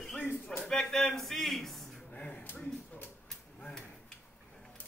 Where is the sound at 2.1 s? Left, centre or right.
Left.